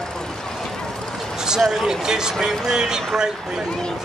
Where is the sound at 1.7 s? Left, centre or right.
Centre.